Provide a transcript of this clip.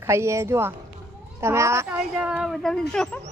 ખાઈએ જો તમે આ. આવી જાઓ બધા મિત્રો.